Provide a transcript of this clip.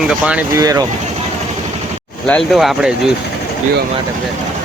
પાણી પીવેરો લાલ તો આપણે જ્યુસ પીવા માટે બેઠા.